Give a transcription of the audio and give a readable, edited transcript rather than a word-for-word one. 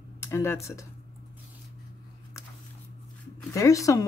And that's it. There's some